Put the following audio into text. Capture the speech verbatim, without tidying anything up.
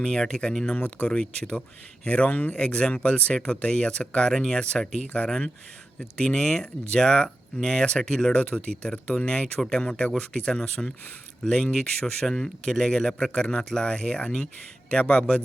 मी या ठिकाणी नमूद करू इच्छितो. हे wrong example set होतं आहे याचं कारण यासाठी, कारण तिने ज्या न्यायासाठी लढत होती तर तो न्याय छोट्या मोठ्या गोष्टीचा नसून लैंगिक शोषण केल्या गेल्या प्रकरणातला आहे आणि त्याबाबत.